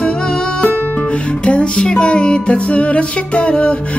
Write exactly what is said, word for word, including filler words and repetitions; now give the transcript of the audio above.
天使がいたずらしてる。